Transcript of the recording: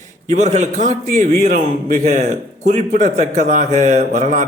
இவர்கள் காட்டிய வீரம் மிக குறிப்பிடத்தக்கதாக வரலாற்று.